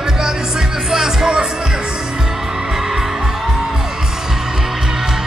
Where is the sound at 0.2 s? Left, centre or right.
Centre.